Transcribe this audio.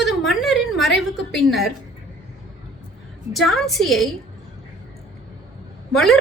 மன்னரின் மறைவுக்கு பின்னர் ஜான்சியை வளர்.